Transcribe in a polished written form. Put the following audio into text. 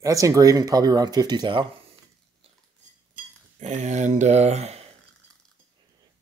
That's engraving probably around 50 thou. And